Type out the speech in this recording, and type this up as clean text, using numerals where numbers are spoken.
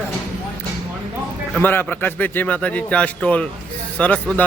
અમારા પ્રકાશભાઈ, જય માતાજી ચા સ્ટોલ સરસ.